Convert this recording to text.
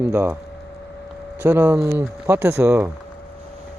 입니다. 저는 밭에서.